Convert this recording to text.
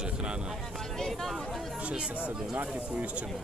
Hrana. Še se sadovnjake poiščemo.